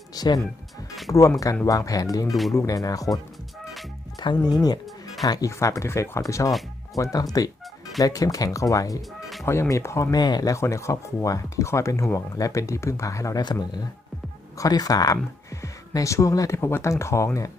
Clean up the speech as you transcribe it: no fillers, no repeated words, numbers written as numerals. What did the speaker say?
เช่น ร่วมกันวางแผนเลี้ยงดูลูกในอนาคต ทั้งนี้เนี่ยหากอีกฝ่ายปฏิเสธความรับผิดชอบ ควรตั้งสติและเข้มแข็งเข้าไว้ เพราะยังมีพ่อแม่และคนในครอบครัวที่คอยเป็นห่วง และเป็นที่พึ่งพาให้เราได้เสมอ ข้อที่ 3 ในช่วงแรกที่พบว่าตั้งท้องเนี่ย